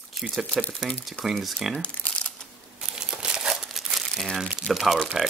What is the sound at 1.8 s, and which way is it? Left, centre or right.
Crumpling, centre.